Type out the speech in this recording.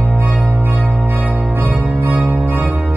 (no speech)